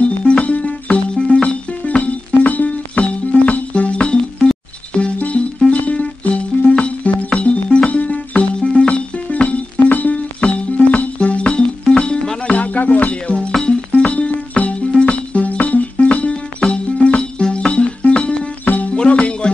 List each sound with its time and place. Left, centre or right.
0.0 s music: left
2.3 s music: left
9.8 s music: left
10.1 s music: left
13.1 s music: left
14.9 s music: left
15.3 s music: left
17.2 s music: left
18.7 s music: left
18.9 s music: left